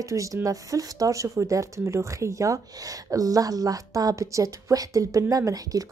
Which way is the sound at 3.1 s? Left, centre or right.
Right.